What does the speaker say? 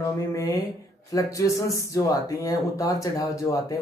में फ्लक्चुएशंस जो आती हैं, उतार चढ़ाव जो आते हैं।